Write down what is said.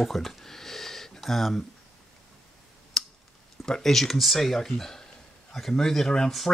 Awkward. But as you can see, I can move that around.